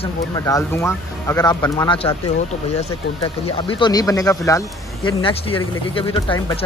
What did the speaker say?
Board में डाल दूंगा। अगर आप बनवाना चाहते हो तो भैया से कॉन्टैक्ट करिए। अभी तो नहीं बनेगा फिलहाल, ये नेक्स्ट ईयर के लिए, क्योंकि अभी तो टाइम बचा।